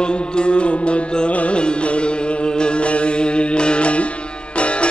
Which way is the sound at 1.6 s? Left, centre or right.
Left.